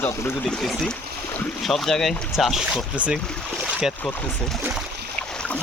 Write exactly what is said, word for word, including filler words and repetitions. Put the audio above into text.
যতটুকু দেখতেছি সব জায়গায় চাষ করতেছে, ক্ষেত করতেছে।